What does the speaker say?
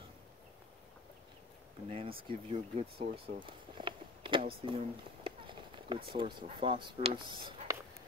Bananas give you a good source of calcium, good source of phosphorus.